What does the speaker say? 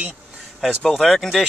Has both air conditioning.